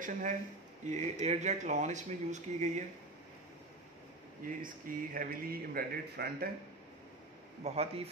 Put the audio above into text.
है ये airjet lawn इसमें यूज़ की गई है। ये इसकी heavily embroidered front है, बहुत ही।